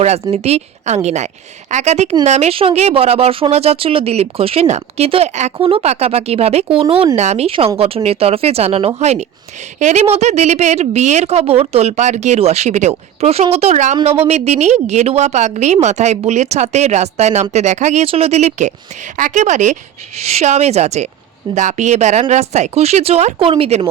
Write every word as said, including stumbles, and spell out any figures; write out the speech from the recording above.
রাজনীতি আঙ্গিনায়। একাধিক নামের সঙ্গে বরাবর শোনা যাচ্ছিল দিলীপ ঘোষের নাম, কিন্তু এখনও পাকাপাকিভাবে কোনো নামই সংগঠনের তরফে জানানো হয়নি। এরই মধ্যে দিলীপের বিয়ের খবর তোলপাড় গেরুয়া শিবিরেও। প্রসঙ্গত, রামনবমীর দিনই গেরুয়া পাগড়ি, মাথায় বুলেট হাতে রাস্তায় নামতে দেখা গিয়েছিল দিলীপকে। একেবারে সামেজাজে দাপিয়ে বেড়ান রাস্তায়, খুশি জোয়ার কর্মীদের।